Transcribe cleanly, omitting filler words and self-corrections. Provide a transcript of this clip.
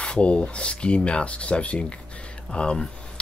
Full ski masks. I've seen.